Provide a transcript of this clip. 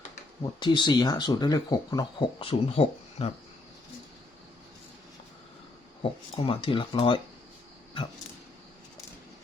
งวดที่4ฮะสูตรได้เลข6เนาะ606นะครับ6ก็มาที่หลักร้อย ครับ